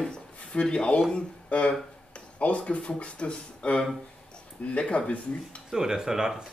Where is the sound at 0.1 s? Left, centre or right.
Left.